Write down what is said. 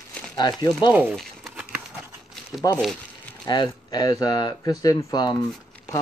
I feel bubbles. The bubbles. As Kristen from